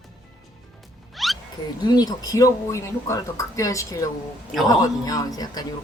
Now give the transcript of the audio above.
그 눈이 더 길어 보이는 효과를 더 극대화시키려고 하거든요. 그래서 약간 이렇게.